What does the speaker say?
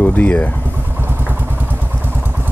है।